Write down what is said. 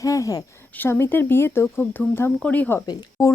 হ্যাঁ হ্যাঁ, সমিতের বিয়ে তো খুব ধুমধাম করেই হবে।